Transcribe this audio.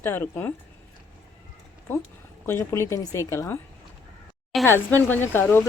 இருக்கும். இப்போ கொஞ்சம் புளி தண்ணி சேர்க்கலாம். என் ஹஸ்பண்ட் கொஞ்சம் கருவேப்பிலை.